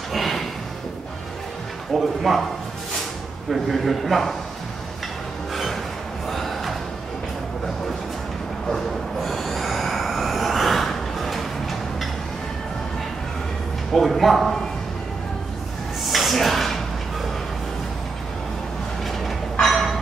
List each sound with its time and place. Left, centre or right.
0.1 s music: centre
2.0 s a man's voice: centre
3.4 s a man's voice: centre
5.5 s music: centre
6.2 s a sound: centre
8.6 s train: centre
13.9 s speech: centre
16.0 s a sound: centre
19.6 s a sound: centre